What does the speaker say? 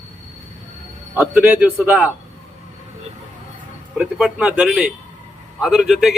10ನೇ ದಿವಸದ ಪ್ರತಿಭಟನಾ ಧರಣಿ, ಅದರ ಜೊತೆಗೆ.